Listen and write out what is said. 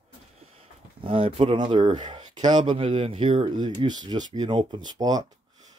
I put another cabinet in here. It used to just be an open spot.